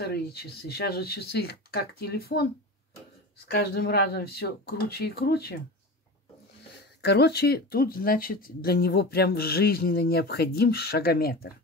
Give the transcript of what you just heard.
Вторые часы. Сейчас же часы как телефон. С каждым разом все круче и круче. Короче, тут, значит, для него прям жизненно необходим шагометр.